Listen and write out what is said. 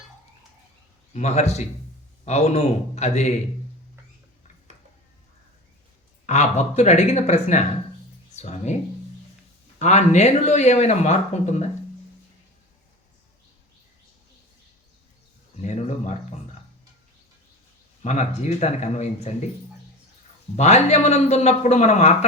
మహర్షి: అవును, అదే. ఆ భక్తుడు అడిగిన ప్రశ్న, స్వామి, ఆ నేనులో ఏమైనా మార్పు ఉంటుందా? నేనులో మార్పు ఉందా? మన జీవితానికి అన్వయించండి. బాల్యమునందున్నప్పుడు మనం ఆట.